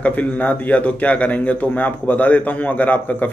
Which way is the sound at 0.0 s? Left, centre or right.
Left.